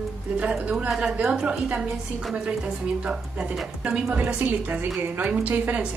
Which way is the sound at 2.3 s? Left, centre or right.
Right.